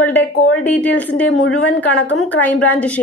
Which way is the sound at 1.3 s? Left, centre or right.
Left.